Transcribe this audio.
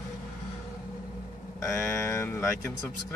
And like and subscribe.